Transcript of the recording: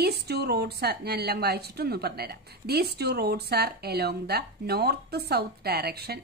These two roads are, ഞാനെല്ലാം വായിച്ചിട്ടൊന്ന് പറഞ്ഞുതരാം. These two roads are along the north south direction.